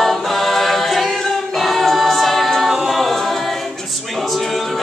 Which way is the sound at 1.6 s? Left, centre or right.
Centre.